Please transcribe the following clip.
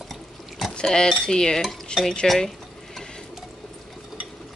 to add to your chimichurri.